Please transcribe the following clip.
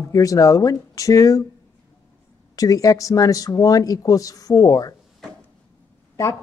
Here's another one. 2 to the x minus 1 equals 4. Back.